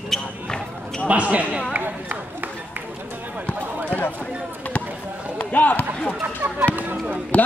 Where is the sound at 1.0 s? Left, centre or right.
Right.